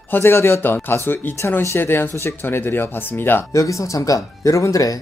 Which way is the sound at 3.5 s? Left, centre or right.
Left.